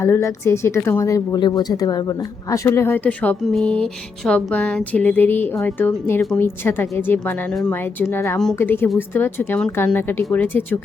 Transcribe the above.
ভালো লাগছে সেটা তোমাদের বলে বোঝাতে পারবো না। আসলে হয়তো সব মেয়ে সব ছেলেদেরই হয়তো এরকম ইচ্ছা থাকে যে বানানোর মায়ের জন্য। আর আম্মুকে দেখে বুঝতে পারছো কেমন কান্নাকাটি করেছে, চোখে।